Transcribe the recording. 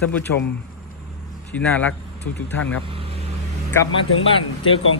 ท่านผู้ชม ที่น่ารักทุกท่านครับ กลับมาถึงบ้านเจอกล่อง